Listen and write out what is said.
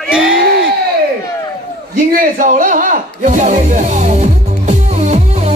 音乐走了哈，又要那个。